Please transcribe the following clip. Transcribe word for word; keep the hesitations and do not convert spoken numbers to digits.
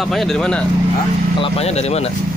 Kelapanya dari mana? Hah? Kelapanya dari mana?